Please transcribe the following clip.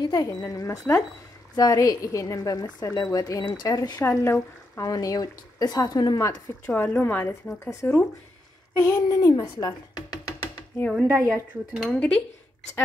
ይሄንን ይመስላል። ዛሬ ይሄንን በመሰለ ወጤንም ጨርሻለሁ። አሁን እሳቱንም አጥፍቼዋለሁ ማለት ነው። ከስሩ ይሄንን ይመስላል። ይኸው እንዳያችሁት ነው እንግዲህ።